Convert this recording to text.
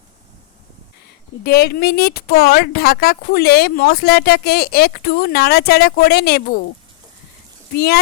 1.5 minute পর ঢাকা খুলে মশলাটাকে একটু নাড়াচাড়া করে নেব। পেঁয়াজ।